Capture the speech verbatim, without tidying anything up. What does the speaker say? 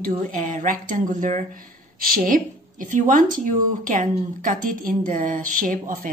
To a rectangular shape. If you want, you can cut it in the shape of a